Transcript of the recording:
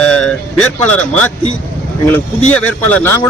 வேட்பாளரை மாற்றி எங்களுக்கு புதிய வேட்பாளர். நான் கூட.